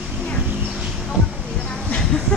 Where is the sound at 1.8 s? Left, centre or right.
Centre.